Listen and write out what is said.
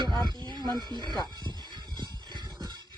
Yung ating mantika.